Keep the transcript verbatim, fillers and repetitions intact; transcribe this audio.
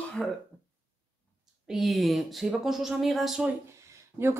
Y se iba con sus amigas hoy. Yo